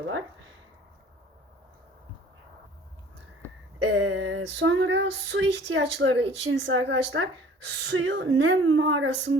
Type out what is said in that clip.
Sonra su ihtiyaçları içinse arkadaşlar suyu nem mağarasında.